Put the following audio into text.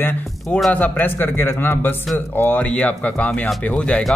हैं। थोड़ा सा प्रेस करके रखना बस, और ये आपका काम यहाँ पे हो जाएगा।